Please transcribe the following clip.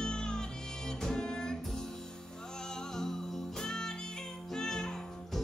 God, it hurts. Oh, God, it hurts.